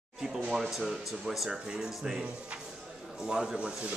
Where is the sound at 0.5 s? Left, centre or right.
Centre.